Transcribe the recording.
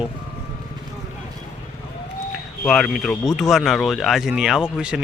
વાર મિત્રો બુધવારના રોજ આજની આવક વિશેની.